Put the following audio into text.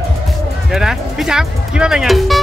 เดี๋ยวนะ พี่ช้างคิดว่าเป็นไง?